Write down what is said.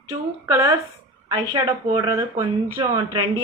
Two colours eyeshadow போடுறது கொஞ்சம் trendy.